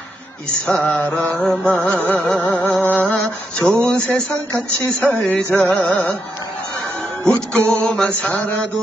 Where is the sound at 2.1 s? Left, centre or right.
Centre.